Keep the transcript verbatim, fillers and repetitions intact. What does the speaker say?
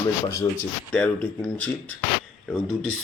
পাশে রয়েছে তেরোটি ক্লিন চিট এবং দুটি।